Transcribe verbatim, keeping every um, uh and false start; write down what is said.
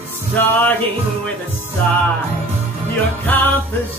Starting with a sigh, your composition.